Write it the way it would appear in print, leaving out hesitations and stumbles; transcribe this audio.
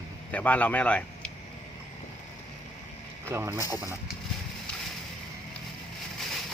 แต่บ้านเราไม่อร่อย เครื่องมันไม่ครบอะนะ